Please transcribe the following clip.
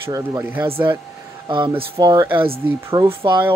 Sure everybody has that. As far as the profile.